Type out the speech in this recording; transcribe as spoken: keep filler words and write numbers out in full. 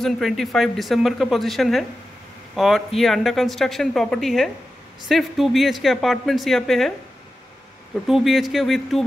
Twenty five दिसंबर का position है और ये under construction property है। सिर्फ to be H के अपार्टमेंट्स यहाँ पे है। तो two B H K with two.